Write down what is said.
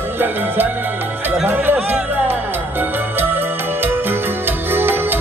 Familia González, la familia Silva.